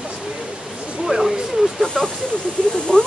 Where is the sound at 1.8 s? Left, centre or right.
Centre.